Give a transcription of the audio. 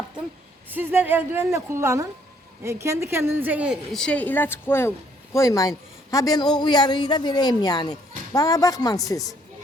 Yaptım. Sizler eldivenle kullanın. Kendi kendinize ilaç koymayın. Ha ben o uyarıyı da vereyim yani. Bana bakmayın siz.